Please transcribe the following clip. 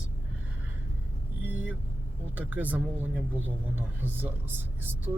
І отаке замовлення було воно зараз. Історія.